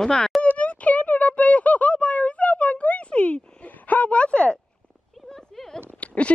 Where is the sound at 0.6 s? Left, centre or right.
Left.